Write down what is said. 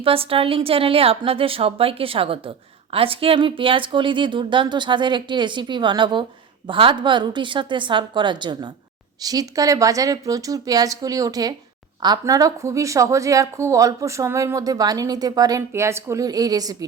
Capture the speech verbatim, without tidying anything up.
Dipa Sterling চ্যানেলে আপনাদের সবাইকে স্বাগত। আজকে আমি পেঁয়াজ কলি দিয়ে দুর্দান্ত স্বাদের একটি রেসিপি বানাবো ভাত বা রুটির সাথে সার্ভ করার জন্য। শীতকালে বাজারে প্রচুর পেঁয়াজ কলি ওঠে, আপনারাও খুবই সহজে আর খুব অল্প সময়ের মধ্যে বানিয়ে নিতে পারেন পেঁয়াজ কলির এই রেসিপি।